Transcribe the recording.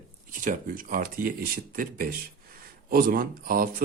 2 çarpı 3 artı y eşittir 5. O zaman 6.